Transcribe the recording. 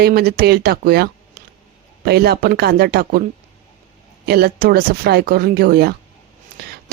मध्ये तेल टाकूया. पहिलं आपण कांदा टाकून याला थोडंसं फ्राय करून घेऊया.